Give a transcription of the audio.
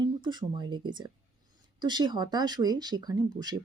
মতো সময় লেগে যাবে। তো সে হতাশ হয়ে সেখানে বসে।